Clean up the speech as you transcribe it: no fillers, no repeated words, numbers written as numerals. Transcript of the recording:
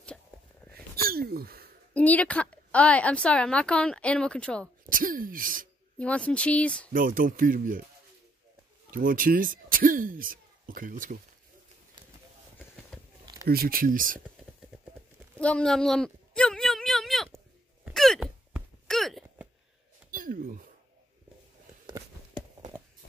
You need a. Alright, I'm sorry. I'm not calling animal control. Cheese! You want some cheese? No, don't feed him yet. You want cheese? Cheese! Okay, let's go. Here's your cheese. Yum, yum, yum. Yum, yum, yum, yum. Good. Good. Ew.